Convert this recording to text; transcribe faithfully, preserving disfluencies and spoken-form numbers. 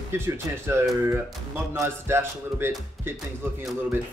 Gives you a chance to modernize the dash a little bit, keep things looking a little bit.